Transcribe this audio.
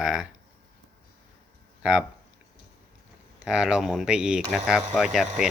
ครับ ถ้าเราหมุนไปอีกนะครับ ก็จะเป็น